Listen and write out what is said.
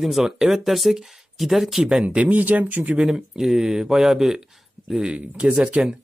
Zaman evet dersek gider ki ben demeyeceğim. Çünkü benim bayağı bir gezerken.